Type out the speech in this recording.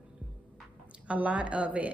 A lot of it.